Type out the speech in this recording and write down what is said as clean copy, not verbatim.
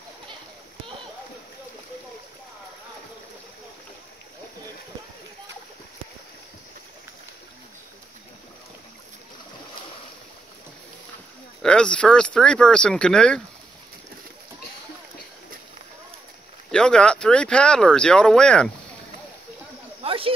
There's the first three-person canoe. You got three paddlers. You ought to win.